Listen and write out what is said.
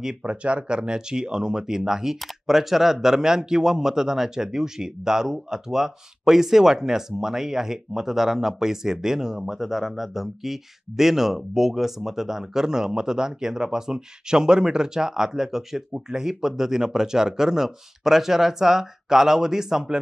प्रचार करण्याची अनुमती नाही. प्रचारादरम्यान किंवा मतदानाच्या दिवशी दारू अथवा पैसे वाटण्यास मनाई आहे. मतदारांना पैसे देणं, मतदारांना धमकी देणं, बोगस मतदान करणं, मतदान केंद्रापासून 100 मीटरच्या आतल्या कक्षेत कुठल्याही पद्धतीनं प्रचार करणं, प्रचाराचा कालावधी संपल्यानंतर.